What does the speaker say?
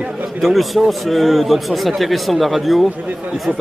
Dans le sens intéressant de la radio, il faut